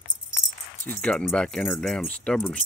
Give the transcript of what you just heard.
She's gotten back in her damn stubborn.